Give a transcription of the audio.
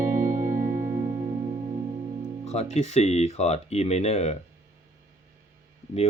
คอร์ดที่ 4 คอร์ด E minor นิ้